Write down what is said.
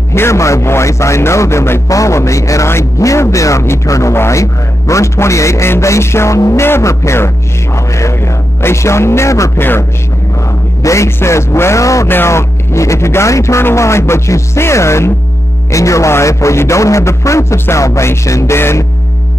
Hear my voice, I know them, they follow me, and I give them eternal life. Verse 28, and they shall never perish. They shall never perish. Dake says, well, now, if you got eternal life, but you sin in your life, or you don't have the fruits of salvation, then